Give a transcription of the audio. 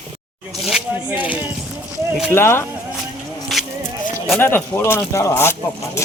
એટલા તને તો છોડવાનો, તારો હાથ પગ.